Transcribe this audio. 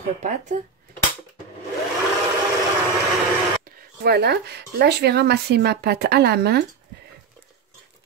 Pâte. Voilà, là je vais ramasser ma pâte à la main.